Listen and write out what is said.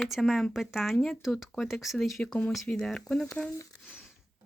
Це мем питання. Тут котик сидить в якомусь відерку, напевно.